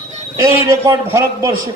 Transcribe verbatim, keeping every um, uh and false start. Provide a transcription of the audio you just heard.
এই রেকর্ড ভারতবর্ষে।